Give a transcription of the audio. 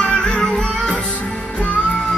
It was.